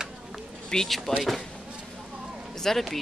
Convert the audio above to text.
Beach bike. Is that a beach?